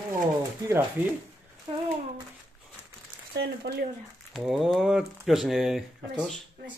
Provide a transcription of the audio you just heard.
Ω, τι γράφει; Αυτό είναι πολύ ωραίο. Ω, ποιος είναι αυτός;